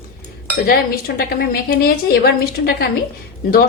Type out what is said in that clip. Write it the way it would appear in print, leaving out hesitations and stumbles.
তো যাই মিশ্রণটাকে আমি মেখে নিয়েছি। এবার মিশ্রণটাকে আমি 10